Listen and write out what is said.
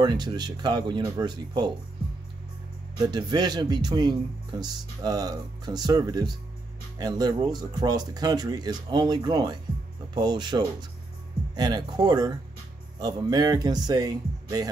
According to the Chicago University poll. The division between conservatives and liberals across the country is only growing, the poll shows, and a quarter of Americans say they